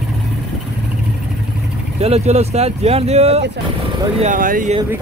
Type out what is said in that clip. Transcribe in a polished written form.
चलो चलो उस्ताद जान दियो। तो ये हमारी ये भी।